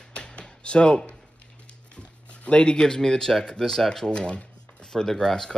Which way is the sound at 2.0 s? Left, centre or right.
Left.